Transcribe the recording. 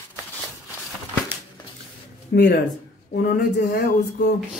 mirrors. उन्होंने जो है उसको।